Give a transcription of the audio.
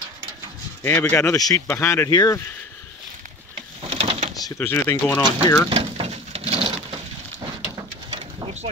And we got another sheet behind it here. Let's see if there's anything going on here. Looks like